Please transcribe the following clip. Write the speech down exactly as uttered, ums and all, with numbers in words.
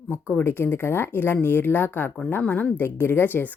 ముక్క ఉడికింది కదా, ఇలా నీరులా కాకుండా మనం దగ్గరగా చేసుకోవాలి.